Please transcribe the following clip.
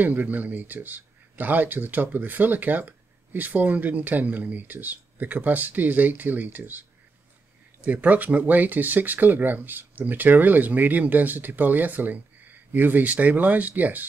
300 mm. The height to the top of the filler cap is 410 mm. The capacity is 80 litres. The approximate weight is 6 kilograms. The material is medium density polyethylene. UV stabilized? Yes.